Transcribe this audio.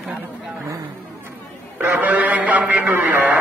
Rama ingkang minulya.